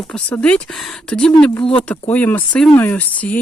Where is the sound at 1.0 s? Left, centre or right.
Centre.